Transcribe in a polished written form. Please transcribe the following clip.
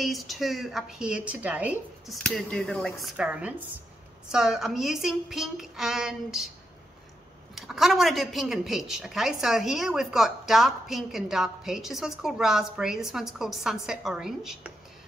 These two up here today, just to do little experiments. So I'm using pink and I kind of want to do pink and peach, okay? So here we've got dark pink and dark peach. This one's called Raspberry. This one's called Sunset Orange.